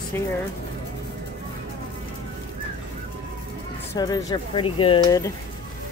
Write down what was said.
Here. Sodas are pretty good.